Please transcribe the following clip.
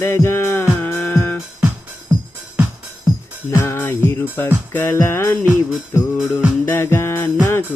నా ఇరుపక్కల నీవు తోడుండగా నాకు.